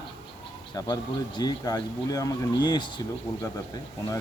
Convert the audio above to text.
চাপার পরে যে কাজ বলে আমাকে নিয়ে এসেছিলো কলকাতাতে কোনো।